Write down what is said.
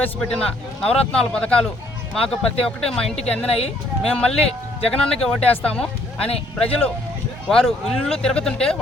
ప్రవేశపెట్టిన నవరత్నాల పథకాలు మాకు ప్రతి ఒక్కటి మా ఇంటికి అందినాయి. మేము మళ్ళీ జగనన్నకి ఓటేస్తాము అని ప్రజలు వారు ఇల్లు తిరుగుతుంటే.